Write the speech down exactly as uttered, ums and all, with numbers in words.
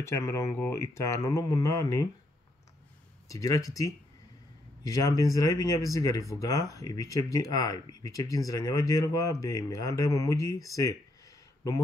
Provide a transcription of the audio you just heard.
Cya mirongo itanu n'umunani kigira kiti: ijambo inzira y'ibinyabiziga rivuga ibice A. Ibice by'inzira nyabagendwa, B. Imihanda yo mu mujyi, C.